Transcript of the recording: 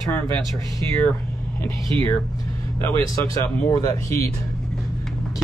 Return vents are here and here. That way it sucks out more of that heat.